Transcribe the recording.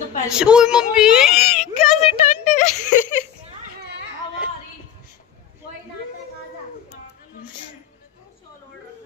ओए मम्मी, कैसे ठंड है।